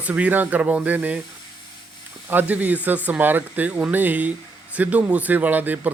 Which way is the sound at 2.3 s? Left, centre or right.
Right.